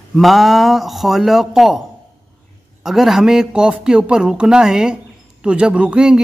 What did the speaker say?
मा खलक़, अगर हमें कौफ के ऊपर रुकना है तो जब रुकेंगे।